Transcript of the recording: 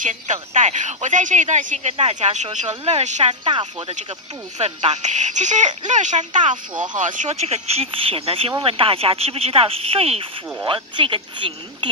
先等待。我在这一段先跟大家说说乐山大佛的这个部分吧。其实乐山大佛哈，说这个之前呢，先问问大家知不知道睡佛这个景点？